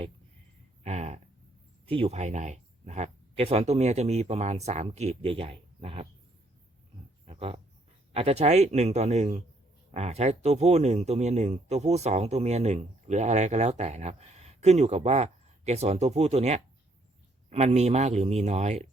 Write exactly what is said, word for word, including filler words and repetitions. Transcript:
ที่อยู่ภายในนะครับ เกสรตัวเมียจะมีประมาณสามกลีบใหญ่ๆนะครับ แล้วก็ อาจจะใช้หนึ่งต่อหนึ่ง ใช้ตัวผู้หนึ่งตัวเมียหนึ่งตัวผู้สองตัวเมียหนึ่งหรืออะไรก็แล้วแต่นะครับ ขึ้นอยู่กับว่าเกสรตัวผู้ตัวนี้ มันมีมากหรือมีน้อย